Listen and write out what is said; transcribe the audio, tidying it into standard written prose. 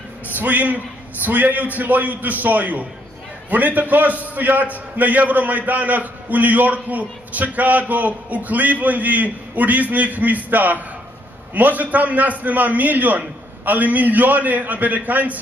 Своєю цілою душою. Вони також стоять на Євромайданах у Нью-Йорку, в Чикаго, у Клівленді, у різних містах. Може, там нас нема мільйон, але мільйони американців.